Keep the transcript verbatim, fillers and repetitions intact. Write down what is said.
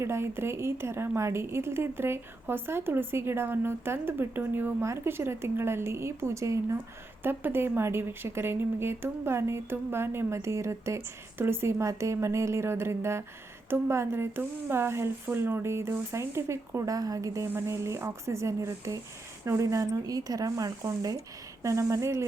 ಗಿಡ ಇದ್ದರೆ ಈ ಥರ ಮಾಡಿ, ಇಲ್ಲದಿದ್ದರೆ ಹೊಸ ತುಳಸಿ ಗಿಡವನ್ನು ತಂದುಬಿಟ್ಟು ನೀವು ಮಾರ್ಗಶಿರ ತಿಂಗಳಲ್ಲಿ ಈ ಪೂಜೆಯನ್ನು ತಪ್ಪದೇ ಮಾಡಿ ವೀಕ್ಷಕರೇ. ನಿಮಗೆ ತುಂಬಾ ತುಂಬ ನೆಮ್ಮದಿ ಇರುತ್ತೆ. ತುಳಸಿ ಮಾತೆ ಮನೆಯಲ್ಲಿರೋದ್ರಿಂದ ತುಂಬ ಅಂದರೆ ತುಂಬ ಹೆಲ್ಪ್ಫುಲ್ ನೋಡಿ. ಇದು ಸೈಂಟಿಫಿಕ್ ಕೂಡ ಆಗಿದೆ. ಮನೆಯಲ್ಲಿ ಆಕ್ಸಿಜನ್ ಇರುತ್ತೆ ನೋಡಿ. ನಾನು ಈ ಥರ ಮಾಡಿಕೊಂಡೆ ನನ್ನ ಮನೆಯಲ್ಲಿ.